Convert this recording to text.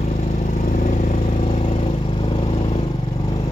(no speech)